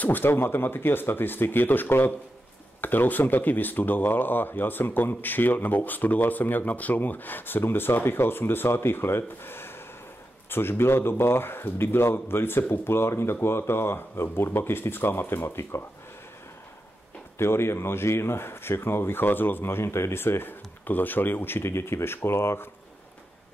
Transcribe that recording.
Ústavu matematiky a statistiky. Je to škola, kterou jsem taky vystudoval a já jsem končil, nebo studoval jsem nějak na přelomu 70. a 80. let, což byla doba, kdy byla velice populární taková ta bourbakistická matematika. Teorie množin, všechno vycházelo z množin, tehdy se to začali učit i děti ve školách.